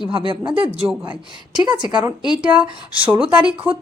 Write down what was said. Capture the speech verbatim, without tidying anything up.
কীভাবে আপনাদের যোগ হয়, ঠিক আছে? কারণ এইটা ষোলো তারিখ।